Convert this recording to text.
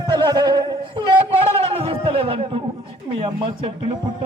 ఏ కోడలు నన్ను చూస్తలేదంటూ మీ అమ్మ చెట్టులు పుట్ట.